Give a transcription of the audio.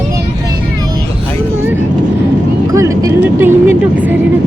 కళ్ళు తిరిగినట్టు అయిందంటే ఒకసారి నాకు.